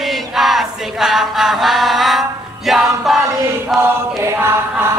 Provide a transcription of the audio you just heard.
Asik, ah, ah, ah, yang paling oke, ah, ah.